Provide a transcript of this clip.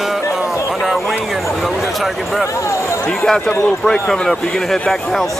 Under our wing, and we just try to get better. You guys have a little break coming up. Are you going to head back down